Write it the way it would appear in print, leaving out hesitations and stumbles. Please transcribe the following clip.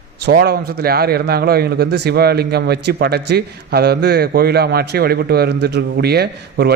சோழ வம்சத்தில் யார் இறந்தாங்களோ அவங்களுக்கு வந்து சிவலிங்கம் வச்சு படைச்சி அதை வந்து கோயிலாக மாற்றி வழிபட்டு வந்துட்டு இருக்கக்கூடிய ஒரு.